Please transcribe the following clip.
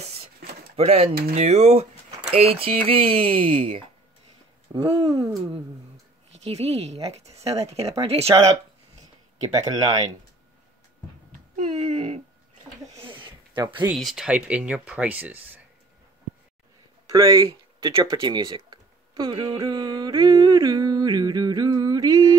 Brand new ATV. Ooh, ATV. I could sell that to get a bunch. Shut up! Get back in line. Now please type in your prices. Play the Jeopardy music.